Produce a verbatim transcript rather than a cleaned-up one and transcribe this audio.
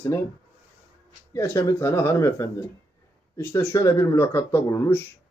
Geçen bir tane hanımefendi. İşte şöyle bir mülakatta bulunmuş.